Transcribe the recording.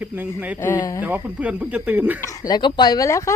ลิปหนึ่งใน FC แต่ว่าเพื่อนๆเพิ่งจะตื่น แล้วก็ปล่อยไปแล้วค่ะ